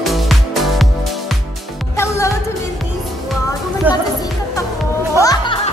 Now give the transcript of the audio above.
Hello to Mindy's vlog. Oh my God, sisikat ako.